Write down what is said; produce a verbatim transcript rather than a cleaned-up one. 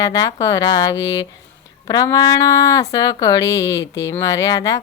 करावी. प्रमाण सकळी ती मर्यादा.